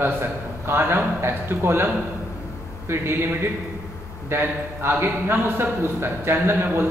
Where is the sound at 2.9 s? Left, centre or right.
Right.